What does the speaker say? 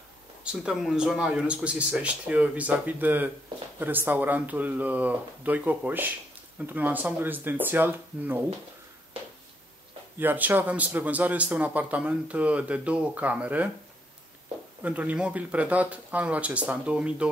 Suntem în zona Ionescu Sisești, vis-a-vis de restaurantul Doi Cocoși, într-un ansamblu rezidențial nou. Iar ce avem spre vânzare este un apartament de două camere, într-un imobil predat anul acesta, în 2020.